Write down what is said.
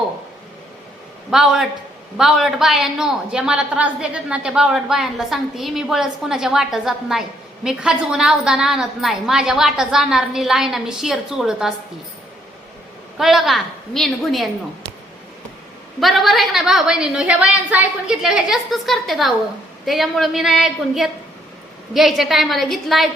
बावळट बावळट बायांनो, जे मला त्रास देतात ना त्या बावळट बायांना सांगते, मी बळच कुणाच्या वाट जात नाही, मी खाजवून अवदान आणत नाही. माझ्या वाट जाणार नाही आहे ना, मी शेर चोळत असती. कळलं का मेन गुन्ह्यांनो? बरोबर आहे का नाही भाऊ बहिणींनो? ह्या बायांचं ऐकून घेतल्या ह्या जास्तच करतात अहो, त्याच्यामुळे मी नाही ऐकून घेत. घ्यायच्या टायमाला घेतलं.